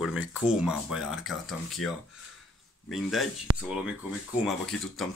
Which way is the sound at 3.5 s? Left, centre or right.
Right.